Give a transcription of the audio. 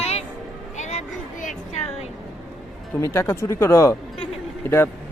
এরা দুই দুই একটা। তুমি টাকা চুরি করো? এটা।